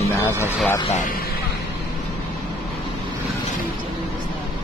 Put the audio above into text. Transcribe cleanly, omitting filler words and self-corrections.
Minahasa Selatan.